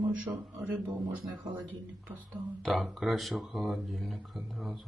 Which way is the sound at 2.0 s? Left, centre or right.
Centre.